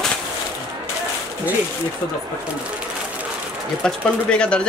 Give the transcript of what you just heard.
जी। 110 55। ये 55 रुपये का दर्जन।